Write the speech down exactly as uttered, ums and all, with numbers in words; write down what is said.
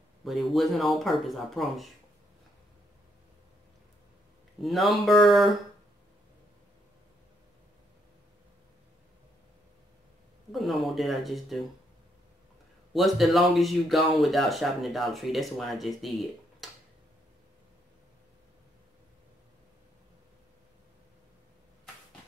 But it wasn't on purpose, I promise you. Number, what number did I just do? What's the longest you've gone without shopping at Dollar Tree? That's the one I just did.